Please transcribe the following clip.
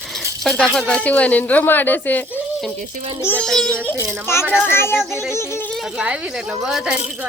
ફરતા ફરતા શિવાની રમાડે છે, કેમ કે શિવાની 2-3 દિવસ એના મામાના ઘરે જતી રહી હતી, એટલે આવીને એટલે બધા કીધું.